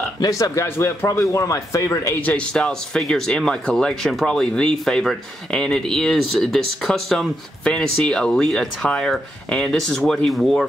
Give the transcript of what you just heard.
Next up, guys, we have probably one of my favorite AJ Styles figures in my collection, probably the favorite, and it is this custom Fantasy Elite attire, and this is what he wore.